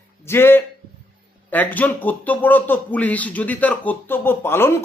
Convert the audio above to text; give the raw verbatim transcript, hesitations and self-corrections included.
যে একজন কর্তব্যরত পুলিশ যদি তার কর্তব্য পালন।